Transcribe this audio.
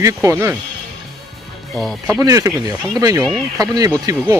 코어는 파브닐 수군이에요. 황금의 용 파브닐 모티브고.